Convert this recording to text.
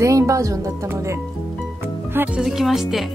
全員バージョンだったので。はい、続きまして。